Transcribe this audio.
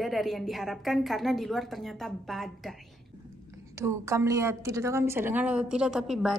Dari yang diharapkan karena di luar ternyata badai. Tuh, kamu lihat, tidak tahu kan bisa dengar atau tidak, tapi badai.